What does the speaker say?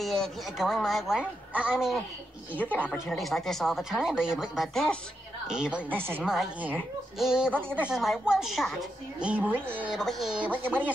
Going my way? I mean, you get opportunities like this all the time, but this is my year. This is my one shot. What do you